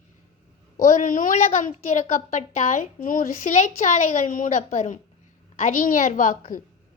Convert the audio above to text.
ஒரு நூலகம் திறக்கப்பட்டால் 100 சிறைச்சாலைகள் மூடப்படும். அறிஞர் வாக்கு.